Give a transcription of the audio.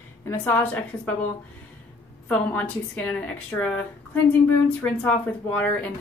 And massage excess bubble foam onto skin and an extra cleansing boons. Rinse off with water and